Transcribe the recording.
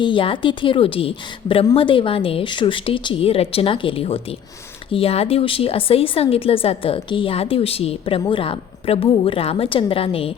या तिथी रोजी ब्रह्मदेवाने सृष्टीची रचना केली होती. या दिवशी असंही सांगितलं जातं की या दिवशी प्रभू रामचंद्राने.